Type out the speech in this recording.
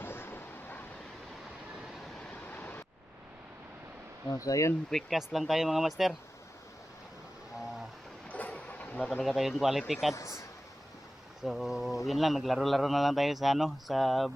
Oh, so ayun, quick cast lang tayo, mga master. Wala talaga tayong quality cuts. So yun lang, naglaro-laro na lang tayo sa ano, sa